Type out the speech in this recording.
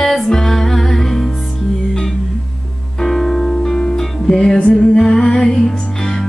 As my skin. There's a light.